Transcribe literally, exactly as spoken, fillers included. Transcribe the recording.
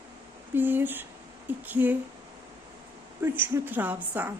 Bir, iki, üçlü trabzan.